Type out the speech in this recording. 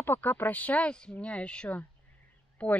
Пока прощаюсь, у меня еще поле.